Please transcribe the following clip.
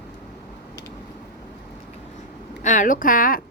ลูกค้า